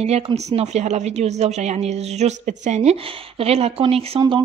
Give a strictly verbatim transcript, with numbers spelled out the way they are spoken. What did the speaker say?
اللي راكم تستناو فيها la vidéo الزوجة، يعني الجزء الثاني، غير la connexion. Donc.